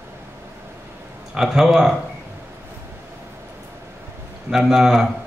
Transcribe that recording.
ಅಥವಾ ನನ್ನ.